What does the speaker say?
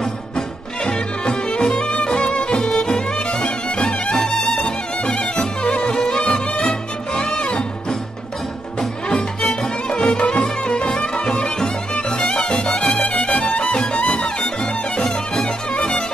(no speech)